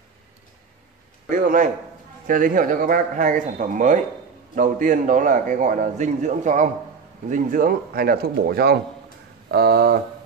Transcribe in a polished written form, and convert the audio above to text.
Clip hôm nay sẽ giới thiệu cho các bác hai cái sản phẩm mới. Đầu tiên đó là cái gọi là dinh dưỡng cho ong, dinh dưỡng hay là thuốc bổ cho ong.